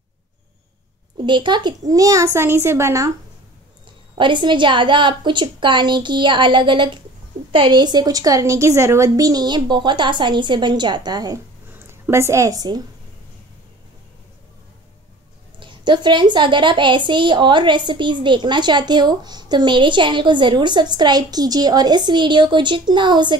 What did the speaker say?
देखा कितने आसानी से बना। और इसमें ज़्यादा आपको चिपकाने की या अलग-अलग तरह से कुछ करने की ज़रूरत भी नहीं है, बहुत आसानी से बन जाता है, बस ऐसे। तो फ्रेंड्स, अगर आप ऐसे ही और रेसिपीज़ देखना चाहते हो तो मेरे चैनल को ज़रूर सब्सक्राइब कीजिए और इस वीडियो को जितना हो सके।